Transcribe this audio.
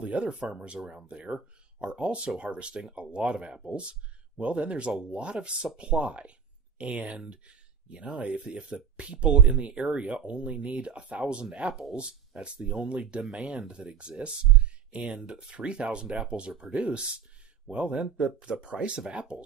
The other farmers around there are also harvesting a lot of apples. Well, then there's a lot of supply. And, you know, if the people in the area only need 1,000 apples, that's the only demand that exists, and 3,000 apples are produced, well, then the price of apples